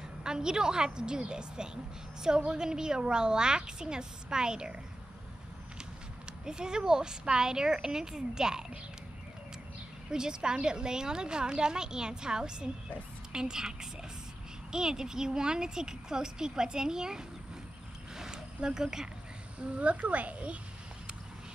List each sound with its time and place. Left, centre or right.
0.2 s speech: right
6.4 s speech: right
10.1 s speech: right
18.1 s a sound: right
19.8 s a woman's voice: right